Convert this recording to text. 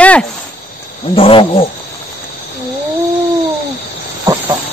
Mendorongku. Oh.